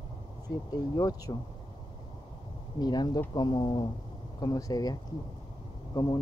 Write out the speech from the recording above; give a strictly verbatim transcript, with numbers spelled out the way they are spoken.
siete y ocho, mirando cómo, cómo se ve aquí, como.